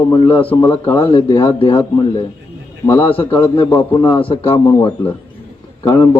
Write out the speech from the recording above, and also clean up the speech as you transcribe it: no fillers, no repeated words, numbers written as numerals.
म्हणलं असं मला कळालं नाही. देहात देहात म्हणले, मला असं कळत नाही बापूंना असं का म्हणून वाटलं, कारण.